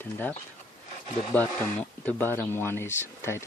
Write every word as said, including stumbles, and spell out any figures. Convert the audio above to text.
Up. The bottom, the bottom one is tightened.